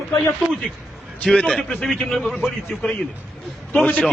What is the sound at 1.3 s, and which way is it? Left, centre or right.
A man's voice, centre.